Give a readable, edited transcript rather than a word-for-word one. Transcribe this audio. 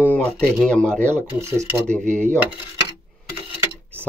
Uma terrinha amarela, como vocês podem ver aí, ó.